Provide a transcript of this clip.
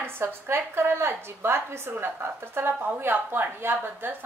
आणि सबस्क्राईब करायला अजिबात विसरू नका. तर चला पाहूया आपण याबद्दल.